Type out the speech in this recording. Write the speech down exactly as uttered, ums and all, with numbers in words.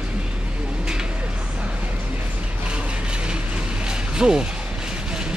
So.